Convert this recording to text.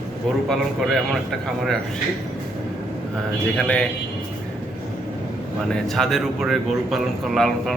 গরু পালন করে এমন একটা খামারে আসছি, যেখানে মানে ছাদের উপরে গরু লালন পালন।